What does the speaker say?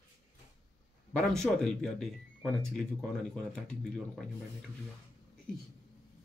But I'm sure there'll be a day. Kwa na chill hivi kwaona niko na 30 million kwa nyumba imetulia. Hey.